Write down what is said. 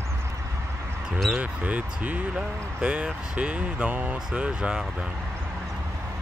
Que fais-tu là, perché dans ce jardin?